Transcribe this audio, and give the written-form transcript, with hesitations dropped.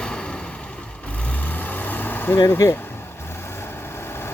นี่ไงลูกพี่